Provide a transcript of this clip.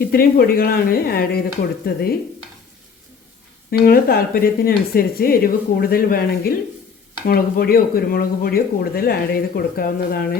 ഇത്രയും പൊടികളാണ് ആഡ് ചെയ്ത് കൊടുത്തത്. നിങ്ങൾ താല്പര്യത്തിനനുസരിച്ച് എരിവ് കൂടുതൽ വേണമെങ്കിൽ മുളക് പൊടിയോ കുരുമുളക് പൊടിയോ കൂടുതൽ ആഡ് ചെയ്ത് കൊടുക്കാവുന്നതാണ്.